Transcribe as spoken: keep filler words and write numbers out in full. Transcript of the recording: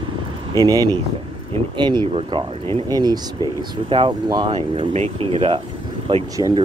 In anything, in any regard, in any space, without lying or making it up, like gender.